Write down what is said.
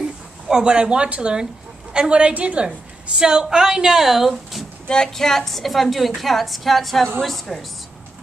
or what I want to learn, and what I did learn. So I know that cats, if I'm doing cats, cats have whiskers.